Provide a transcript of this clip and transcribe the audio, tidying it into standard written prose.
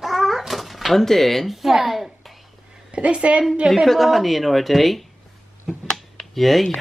Undine? Yeah. Put this in. Have you put the honey in already? Yeah, you